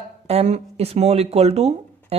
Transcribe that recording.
M small equal to